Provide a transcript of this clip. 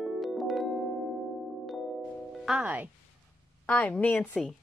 Hi, I'm Nancy.